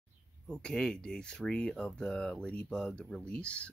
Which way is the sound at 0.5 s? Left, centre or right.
Centre.